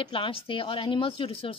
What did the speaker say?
Plants थे और animals जो रिसोर्स।